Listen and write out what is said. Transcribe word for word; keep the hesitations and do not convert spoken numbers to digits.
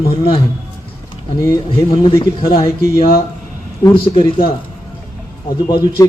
म्हणणं आहे आणि हे म्हणणं देखील खरं आहे की या उर्सकरिता आजूबाजूचे.